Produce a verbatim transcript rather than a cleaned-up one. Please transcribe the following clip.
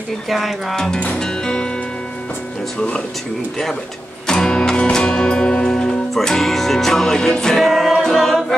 Good guy, Rob. It's a little out of tune, damn it. For he's a jolly good fellow.